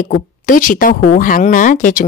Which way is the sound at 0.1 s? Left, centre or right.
Left.